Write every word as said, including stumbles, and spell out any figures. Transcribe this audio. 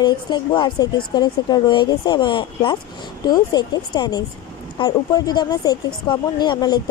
X লিখবো আর sec square x একটা রয়ে গেছে এবং plus two sec x tan x। আর উপরে যদি আমরা সেক এক্স কমন নিই, আমরা লিখতে।